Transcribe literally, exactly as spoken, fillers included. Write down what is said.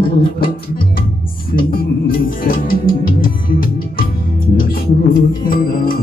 සෙමින් සැනසී Yashodhara.